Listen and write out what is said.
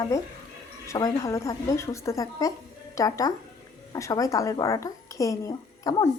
সবাই ভালো থাকবে, সুস্থ থাকবে। টাটা। আর সবাই তালের বড়াটা খেয়ে নিও, কেমন?